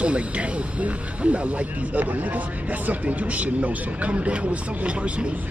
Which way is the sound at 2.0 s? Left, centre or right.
Right.